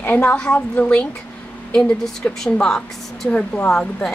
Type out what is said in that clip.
And I'll have the link in the description box to her blog. But